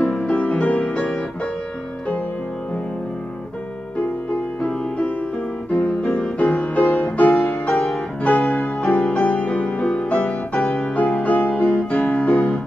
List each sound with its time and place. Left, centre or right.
0.2 s music: left
4.6 s music: left
7.3 s music: centre